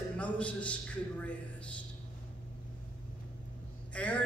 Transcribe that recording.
Moses could rest. Aaron